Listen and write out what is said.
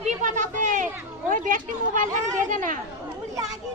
বিপদ আছে, ওই ব্যক্তি মোবাইল বেজে না।